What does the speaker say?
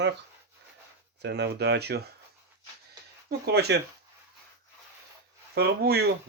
Це на вдачу. Ну, коротше, фарбую.